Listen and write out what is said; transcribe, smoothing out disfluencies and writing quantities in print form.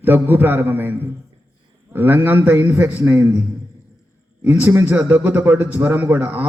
దగ్గు ప్రారంభమైంది, లంగంతా ఇన్ఫెక్షన్ అయింది. ఇంచుమించు ఆ దగ్గుతో పాటు జ్వరం కూడా.